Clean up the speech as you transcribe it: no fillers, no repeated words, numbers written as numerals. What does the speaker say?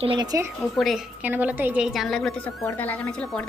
চলে গেছে উপরে। কেন বলো তো, এই যে এই জানলাগুলোতে সব পর্দা লাগানো ছিল, পর্দা।